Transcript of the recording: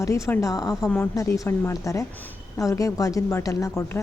Half ಅಮೌಂಟ್ನ refund ಮಾಡ್ತಾರೆ ಅವ್ರಿಗೆ ಗಾಜಿನ ಬಾಟಲ್ನ ಕೊಟ್ಟರೆ.